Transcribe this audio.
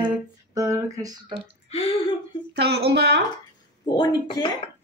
Evet, doğru karıştırdım. Tamam, onu al. Bu 12.